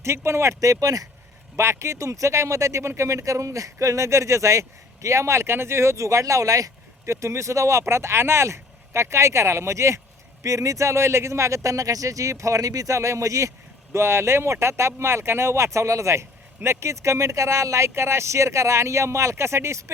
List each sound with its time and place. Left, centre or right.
0.0 s speech: right
0.6 s speech: right
1.8 s speech: right
7.0 s speech: right
10.4 s speech: right
13.9 s speech: right